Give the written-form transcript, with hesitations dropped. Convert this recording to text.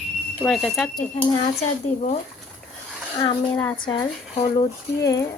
তোমার এটা চাচ্ছ। এখানে আচার দিব, আমের আচার, হলুদ দিয়ে।